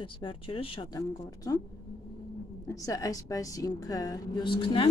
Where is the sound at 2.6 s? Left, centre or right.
Centre.